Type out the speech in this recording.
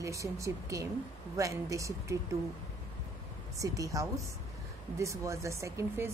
Relationship came when they shifted to City House. This was the second phase.